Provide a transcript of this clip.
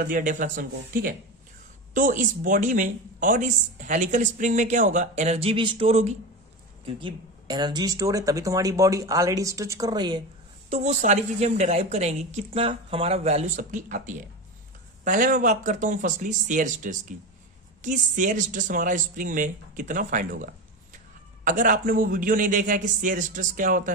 दिया डिफ्लेक्शन को, ठीक है। तो इस बॉडी में और इस हेलिकल स्प्रिंग में क्या होगा, एनर्जी भी स्टोर होगी, क्योंकि एनर्जी स्टोर है तभी तो हमारी body already stretch कर रही है। तो वो सारी चीजें हम डिराइव करेंगे कितना हमारा वैल्यू सबकी आती है। पहले मैं बात करता हूं firstly shear stress की, कि शेयर स्ट्रेस हमारा स्प्रिंग में कितना फाइंड होगा। अगर आपने वो वीडियो नहीं देखा है कि शेयर स्ट्रेस क्या होता है।